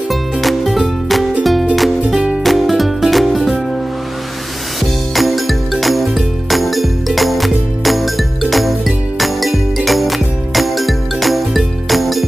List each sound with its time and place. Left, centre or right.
0.1 s music: centre
2.1 s music: centre
2.4 s music: centre
5.1 s music: centre